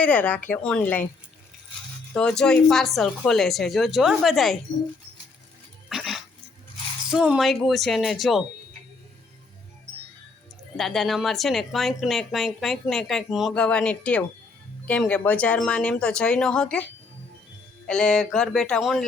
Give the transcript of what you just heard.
કર્યા રાખે ઓનલાઈન. તો જો એ પાર્સલ ખોલે છે, જો જો બધાય શું મગ્યું છે ને. જો દાદાને અમારે છે ને કંઈક ને કંઈક, કંઈક ને કંઈક મગાવવાની ટેવ, કેમ કે બજારમાં ને એમ તો જઈ ન શકે, એટલે ઘર બેઠા ઓનલાઈન.